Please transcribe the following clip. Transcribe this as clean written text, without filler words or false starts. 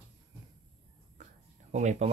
Kung may.